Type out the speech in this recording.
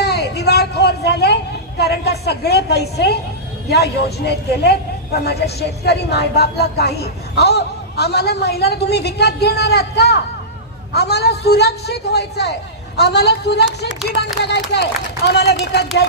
दिवाळखोर झाले, कारण का सगळे पैसे या योजनेत गेले, पण माझ्या शेतकरी मायबापला काही. अहो, आम्हाला महिलांना तुम्ही विकत घेणार आहात का? आम्हाला सुरक्षित व्हायचंय, आम्हाला सुरक्षित जीवन जगायचंय, आम्हाला विकत घ्यायचं.